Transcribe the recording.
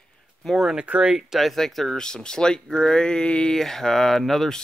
More in the crate. I think there's some slate gray, another